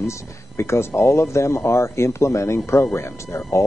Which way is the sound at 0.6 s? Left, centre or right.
Left.